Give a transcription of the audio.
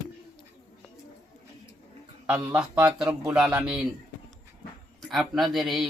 আল্লাহ পাক রব্বুল আলামিন আপনাদের এই